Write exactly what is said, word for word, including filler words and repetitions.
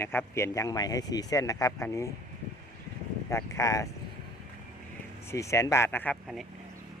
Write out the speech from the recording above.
นะครับ เปลี่ยนยางใหม่ให้สี่เส้นนะครับคันนี้ ราคา สี่แสนบาทนะครับคันนี้